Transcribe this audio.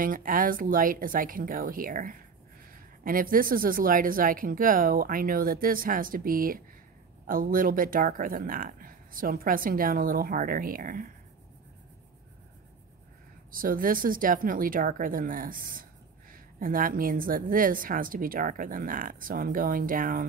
As light as I can go here. And if this is as light as I can go, I know that this has to be a little bit darker than that. So I'm pressing down a little harder here. So this is definitely darker than this. And that means that this has to be darker than that. So I'm going down.